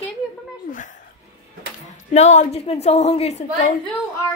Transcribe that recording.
Give you permission. No, I've just been so hungry since. But who are